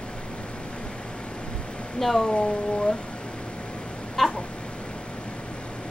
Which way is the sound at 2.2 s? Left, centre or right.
Left.